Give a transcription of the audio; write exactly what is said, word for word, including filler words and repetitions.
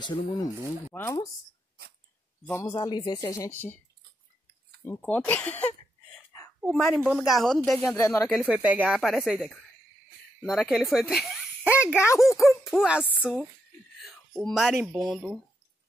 Vamos? Vamos ali ver se a gente encontra. O marimbondo agarrou no dedo de André na hora que ele foi pegar. Aparece aí, Deco. Na hora que ele foi pegar o cupuaçu, o marimbondo.